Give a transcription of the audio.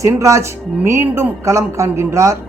சின்ராஜ் மீண்டும் களம் காண்கின்றார்.